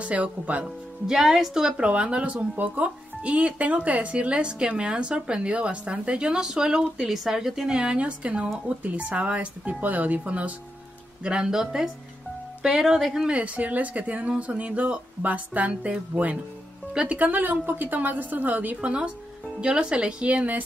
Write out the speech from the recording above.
He ocupado. Ya estuve probándolos un poco y tengo que decirles que me han sorprendido bastante. Yo no suelo utilizar, yo tiene años que no utilizaba este tipo de audífonos grandotes, pero déjenme decirles que tienen un sonido bastante bueno. Platicándole un poquito más de estos audífonos, yo los elegí en